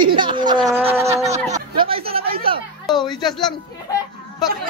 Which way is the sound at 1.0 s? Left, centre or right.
Right.